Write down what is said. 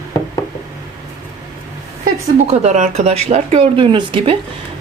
Hepsi bu kadar arkadaşlar. Gördüğünüz gibi.